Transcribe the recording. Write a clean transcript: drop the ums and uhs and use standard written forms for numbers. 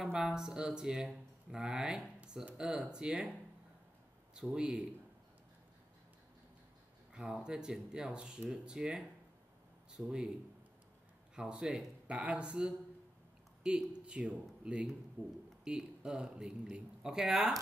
看吧，12阶，来，12阶除以，好，再减掉10阶除以，好，所以答案是19051200，OK 啊。